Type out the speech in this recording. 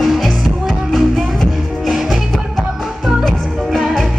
Desnuda mi mente, mi cuerpo a punto de explotar.